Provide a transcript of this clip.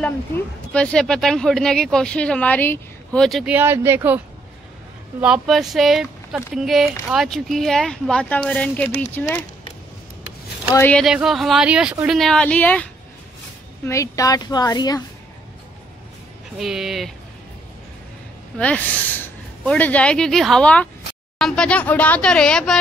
थी। ऊपर से पतंग उड़ने की कोशिश हमारी हो चुकी है और देखो वापस से पतंगे आ चुकी है वातावरण के बीच में। और ये देखो हमारी बस उड़ने वाली है, मेरी टाट आ रही है, ये बस उड़ जाए क्योंकि हवा हम पतंग उड़ा तो रहे हैं पर।